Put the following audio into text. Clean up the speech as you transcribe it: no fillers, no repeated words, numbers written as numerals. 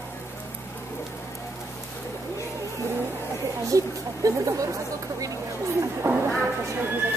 Literally, at the end of the Motorcycle careening down. At the end of the half yesterday, he was like.